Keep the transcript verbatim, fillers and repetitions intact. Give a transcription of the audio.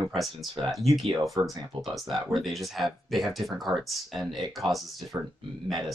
Precedents for that. Yu-Gi-Oh, for example, does that, where they just have they have different cards and it causes different meta.